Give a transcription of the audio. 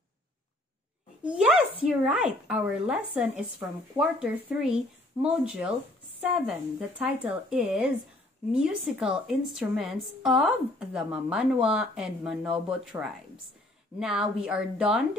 Yes, you're right. Our lesson is from Quarter 3, Module 7. The title is Musical Instruments of the Mamanwa and Manobo Tribes. Now we are done.